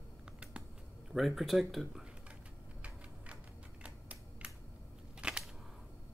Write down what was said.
Right, protect it.